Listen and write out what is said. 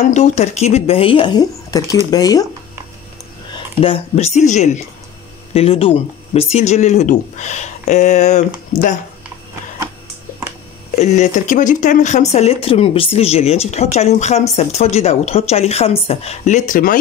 عنده تركيبة بهية اهي، تركيبة بهية. ده برسيل جل للهدوم، برسيل جل للهدوم. ده التركيبة دي بتعمل 5 لتر من برسيل الجل، يعني انت بتحطي عليهم 5، بتفضي ده وتحطي عليه 5 لتر مية.